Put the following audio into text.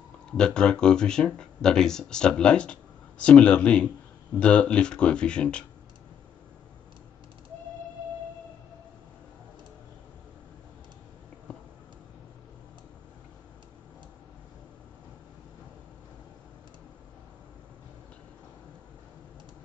The drag coefficient, that is stabilized. Similarly, the lift coefficient.